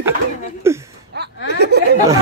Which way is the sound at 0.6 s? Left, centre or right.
Centre.